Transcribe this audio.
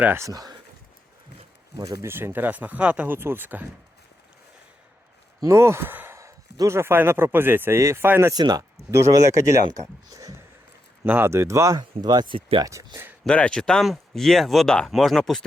Інтересно. Може, більше інтересна хата гуцульська. Ну, дуже файна пропозиція і файна ціна. Дуже велика ділянка. Нагадую, 2,25. До речі, там є вода, можна пустити.